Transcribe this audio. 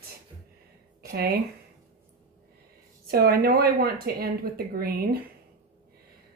Okay, so I know I want to end with the green.